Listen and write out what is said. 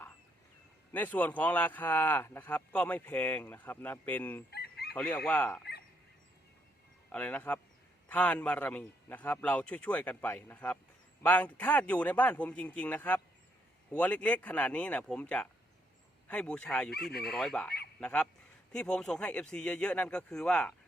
ในส่วนของราคานะครับก็ไม่แพงนะครับนะเป็นเขาเรียกว่า อะไรนะครับ ทานบารมีนะครับ เราช่วยๆกันไปนะครับ บางถ้าอยู่ในบ้านผมจริง ๆนะครับ หัวเล็กๆ ขนาดนี้นะผมจะ ให้บูชาอยู่ที่ 100 บาทนะครับ ที่ผมส่งให้ FC เยอะๆนั่นก็คือว่า